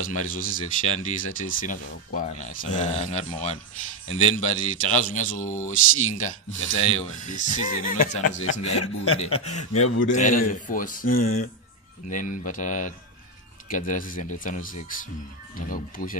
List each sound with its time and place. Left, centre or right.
0.0 s speech: left
8.2 s speech: left
10.0 s speech: left